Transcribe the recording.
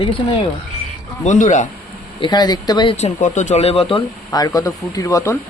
দেখেছেন বন্ধুরা, এখানে দেখতে পাচ্ছেন কত জলের বোতল আর কত ফ্রুটির বোতল।